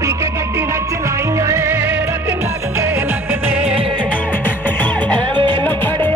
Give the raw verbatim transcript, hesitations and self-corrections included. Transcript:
के गड्डी ना चलाई ओए, रत नाके लगदे। ऐवें ना फड़े।